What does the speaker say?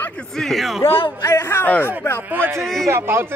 I can see him. Bro, hey, how old? About 14? You about 14?